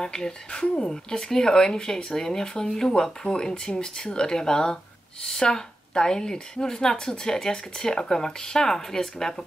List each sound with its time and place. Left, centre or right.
0.0 s speech: centre